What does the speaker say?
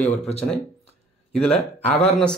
ஒரு பிரச்சனை. இதில் அவேர்னஸ்.